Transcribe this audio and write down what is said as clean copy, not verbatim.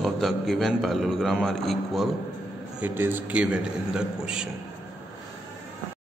Of the given parallelogram are equal. It is given in the question.